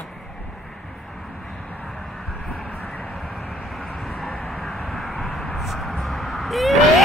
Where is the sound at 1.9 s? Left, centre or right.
Centre.